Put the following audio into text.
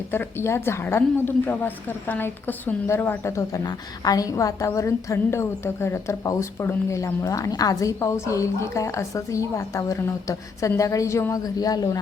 तर या झाडांमधून प्रवास करताना इतकं सुंदर वाटत होतं ना, आणि वातावरण थंड होतं खरं तर पाऊस पडून गेल्यामुळं. आणि आजही पाऊस येईल की काय असंचही वातावरण होतं. संध्याकाळी जेव्हा घरी आलो ना.